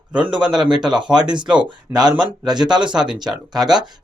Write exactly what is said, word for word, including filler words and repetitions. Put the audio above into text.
రెండు వందల మీటర్ల హార్డిల్స్లో నార్మన్ రజతాలు సాధించాడు. కాగా.